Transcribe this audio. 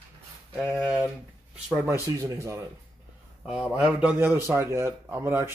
and spread my seasonings on it. I haven't done the other side yet. I'm gonna actually